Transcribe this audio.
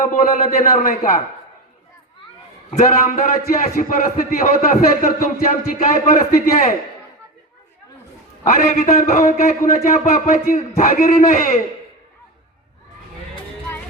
बोलायला देणार नाही का? जर आमदाराची अशी परिस्थिती होत असेल तर तुमची आमची काय परिस्थिती आहे? अरे, विधान भवन काय कुणाच्या बापाची जागिरी नाही.